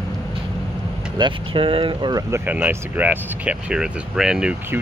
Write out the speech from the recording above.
Left turn or right. Look how nice the grass is kept here at this brand new Q.